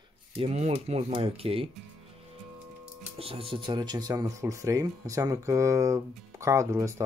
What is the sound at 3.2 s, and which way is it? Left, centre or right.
Speech, right.